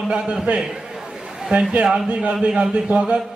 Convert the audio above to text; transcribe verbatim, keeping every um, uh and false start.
मंडळातर्फे त्यांचे हार्दिक हार्दिक हार्दिक स्वागत.